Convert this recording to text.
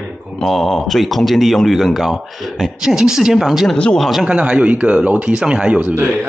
哦，所以空间利用率更高。哎，现在已经4间房间了，可是我好像看到还有一个楼梯，上面还有，是不是？对。